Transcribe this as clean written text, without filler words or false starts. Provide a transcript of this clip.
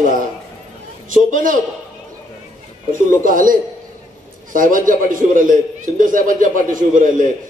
सोपं नव्हतं, परंतु लोक आले, साहेबांच्या पाठीशी उभे राहिले, शिंदे साहेबांच्या पाठीशी उभे राहिले.